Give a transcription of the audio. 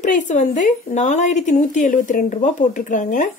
Price வந்து 4172 ரூபா போட்டிருக்காங்க.